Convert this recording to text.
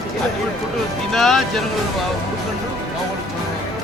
ಅದು ಬಿಟ್ಬಿಟ್ಟು ದಿನಾ ಜನಗಳು ಹುಡ್ಕೊಂಡು.